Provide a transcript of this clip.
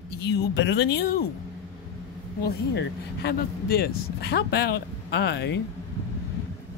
You better than you. Well, here, how about this? How about I